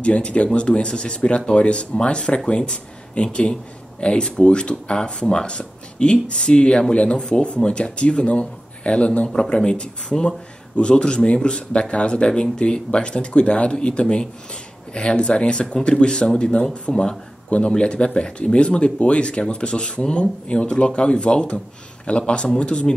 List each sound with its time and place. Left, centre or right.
0.0 s speech: left